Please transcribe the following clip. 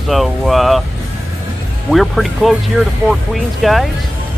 So we're pretty close here to Four Queens, guys.